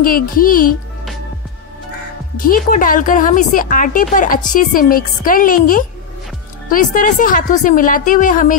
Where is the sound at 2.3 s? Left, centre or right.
Left.